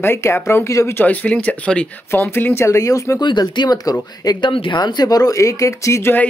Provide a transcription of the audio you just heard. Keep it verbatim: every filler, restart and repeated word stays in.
भाई cap round की जो भी choice filling sorry form filling चल रही है उसमें कोई गलती मत करो, एकदम ध्यान से भरो, एक एक चीज जो है।